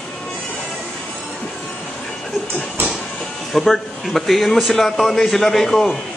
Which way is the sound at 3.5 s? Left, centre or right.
Centre.